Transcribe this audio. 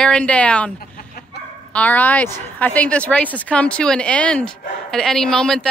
Bearing down. All right, I think this race has come to an end at any moment.